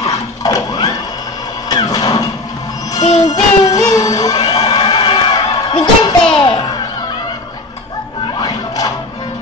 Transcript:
Pim, pim, pim. Siguiente.